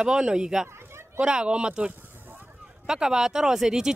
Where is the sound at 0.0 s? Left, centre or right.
Centre.